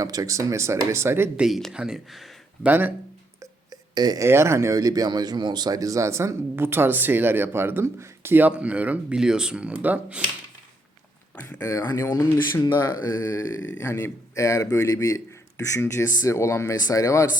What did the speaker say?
Yapacaksın vesaire vesaire değil. Hani ben eğer hani öyle bir amacım olsaydı zaten bu tarz şeyler yapardım ki yapmıyorum, biliyorsun bunu da. Hani onun dışında hani eğer böyle bir düşüncesi olan vesaire varsa.